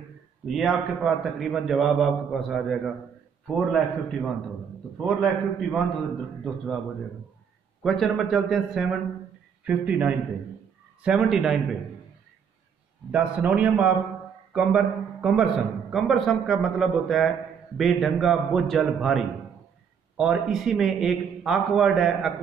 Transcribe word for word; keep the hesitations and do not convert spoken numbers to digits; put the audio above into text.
तो ये आपके पास तकरीबन जवाब आपके पास आ जाएगा four lakh fifty one thousand। तो four lakh fifty one thousand दुरुस्त जवाब हो जाएगा। क्वेश्चन नंबर चलते हैं seven fifty nine पे, सेवेंटी नाइन पे। The synonym of cumber cumbersome। Cumbersome का मतलब होता है बेढंगा, बोझल, भारी। और इसी में एक आकवर्ड है।